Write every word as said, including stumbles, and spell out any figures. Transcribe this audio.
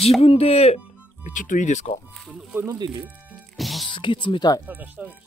自分で、ちょっといいですか？これ飲んでみる？あ、すげえ冷たい。ただ下。